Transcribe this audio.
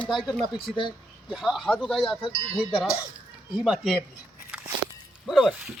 काय करणं अपेक्षित आहे की हा जो काय आता हे धरा, ही माती आहे आपली, बरोबर.